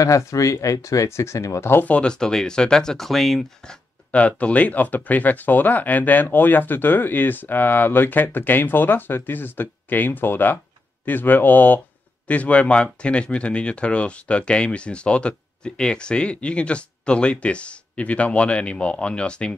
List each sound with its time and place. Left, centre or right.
0.0 s speech: left; by 3.7 s centre
4.1 s speech: centre